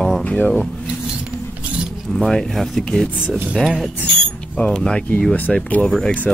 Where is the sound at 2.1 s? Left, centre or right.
Centre.